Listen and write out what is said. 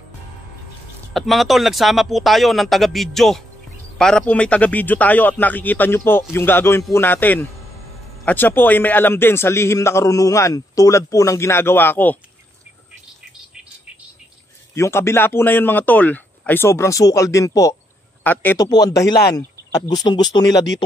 At mga tol, nagsama po tayo ng taga-video para po may taga-video tayo at nakikita nyo po yung gagawin po natin. At siya po ay may alam din sa lihim na karunungan tulad po ng ginagawa ko. Yung kabila po na yun mga tol ay sobrang sukal din po. At ito po ang dahilan at gustong gusto nila dito.